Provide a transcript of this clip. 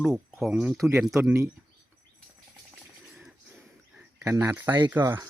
ลูกของทุเรียนต้นนี้ ขนาดไซส์ก็